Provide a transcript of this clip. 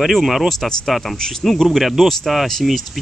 Говорил, мороз от 100, там, 6, ну, грубо говоря, до 175.